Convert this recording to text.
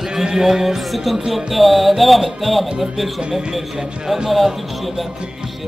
Video olur. Sıkıntı yok. Devam et, devam et. F5 yap, F5 yap. Onlar 6 kişiye, ben tek kişi.